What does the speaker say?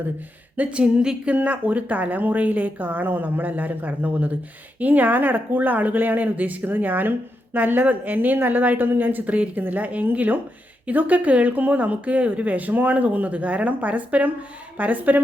എന്ന് ചിന്തിക്കുന്ന ഒരു തലമുറയിലേക്കാണോ നമ്മളെല്ലാവരും കടന്നു പോകുന്നത്? ഈ ഞാനടക്കമുള്ള ആളുകളെയാണ് ഞാൻ ഉദ്ദേശിക്കുന്നത്. ഞാനും എന്നെയും നല്ലതായിട്ടൊന്നും ഞാൻ ചിത്രീകരിക്കുന്നില്ല. എങ്കിലും ഇതൊക്കെ കേൾക്കുമ്പോൾ നമുക്ക് ഒരു വിഷമമാണ് തോന്നുന്നത്. കാരണം പരസ്പരം പരസ്പരം.